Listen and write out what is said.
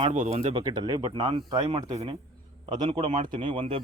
ಮಾಡ್ಬೋದು ಒಂದೇ ಬಕೆಟಲ್ಲಿ, ಬಟ್ ನಾನು ಟ್ರೈ ಮಾಡ್ತಾಯಿದ್ದೀನಿ, ಅದನ್ನು ಕೂಡ ಮಾಡ್ತೀನಿ ಒಂದೇ.